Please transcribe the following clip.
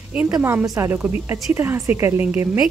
इन तमाम मसालों को भी अच्छी तरह से कर लेंगे।